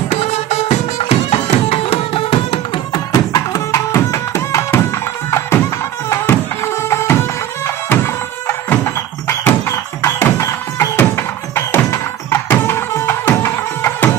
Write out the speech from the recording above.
(no speech)